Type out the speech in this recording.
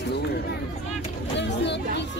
There's no.